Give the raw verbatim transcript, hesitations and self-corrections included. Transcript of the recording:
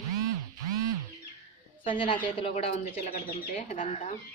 సంజనా చేతిలో కూడా ఉంది చిలకడ దుంప ఇదంతా.